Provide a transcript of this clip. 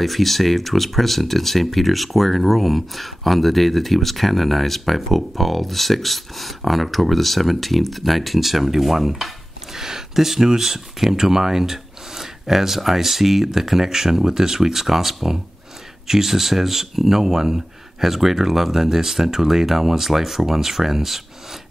He saved was present in St. Peter's Square in Rome on the day that he was canonized by Pope Paul VI on October the 17th, 1971. This news came to mind as I see the connection with this week's Gospel. Jesus says, no one has greater love than this, than to lay down one's life for one's friends.